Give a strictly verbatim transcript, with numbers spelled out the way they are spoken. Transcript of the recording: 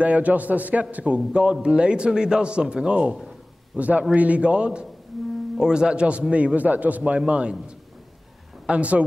They are just as skeptical. God blatantly does something. Oh, was that really God? Or is that just me? Was that just my mind? And so